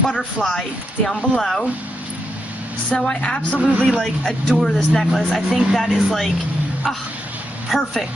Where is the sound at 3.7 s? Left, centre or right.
Right.